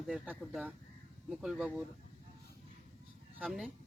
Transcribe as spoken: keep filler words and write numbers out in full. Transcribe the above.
আমাদের ঠাকুরদা মুকুলবাবুর সামনে।